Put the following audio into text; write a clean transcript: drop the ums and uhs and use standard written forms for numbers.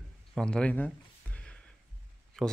Bandara yine.